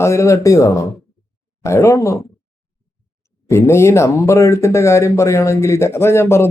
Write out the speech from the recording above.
അതിൽ തട്ടിയതാണോ? I don't know. പിന്നെ ഈ നമ്പർ എഴുത്തിന്റെ കാര്യം പറയുകയാണെങ്കിൽ അതാ ഞാൻ പറഞ്ഞത്.